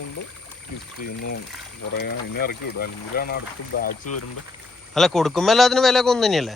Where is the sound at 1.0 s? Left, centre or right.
Left.